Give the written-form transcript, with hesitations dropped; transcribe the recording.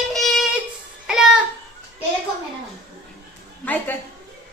Hello, ये देखो मेरा भाई. हाय कर.